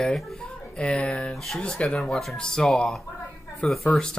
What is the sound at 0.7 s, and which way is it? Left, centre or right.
Speech, centre.